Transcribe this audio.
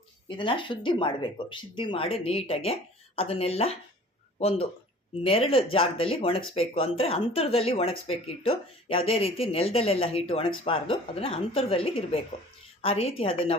ಇದನ್ನು ಶುದ್ಧಿ ಮಾಡಬೇಕು. ಶುದ್ಧಿ ಮಾಡಿ ನೀಟಾಗಿ ಅದನ್ನೆಲ್ಲ ಒಂದು ನೆರಳು ಜಾಗದಲ್ಲಿ ಒಣಗಿಸ್ಬೇಕು. ಅಂದರೆ ಅಂತರದಲ್ಲಿ ಒಣಗಿಸ್ಬೇಕಿಟ್ಟು, ಯಾವುದೇ ರೀತಿ ನೆಲದಲ್ಲೆಲ್ಲ ಹಿಟ್ಟು ಒಣಗಿಸ್ಬಾರ್ದು. ಅದನ್ನು ಅಂತರದಲ್ಲಿ ಇರಬೇಕು. ಆ ರೀತಿ ಅದನ್ನು.